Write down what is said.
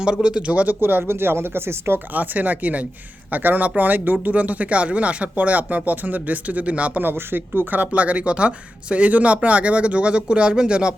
নাম্বারগুলোতে যোগাযোগ করে আসবেন যে আমাদের কাছে স্টক আছে নাকি নাই। কারণ আপনারা অনেক দূর দূরান্ত থেকে আসবেন, আসার পরে আপনার পছন্দের ড্রেসটি যদি না পান অবশ্যই একটু খারাপ লাগারই কথা। সো এই জন্য আপনারা আগে ভাগে যোগাযোগ করে আসবেন যেন।